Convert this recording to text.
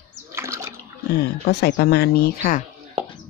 ก็ใส่ประมาณนี้ค่ะ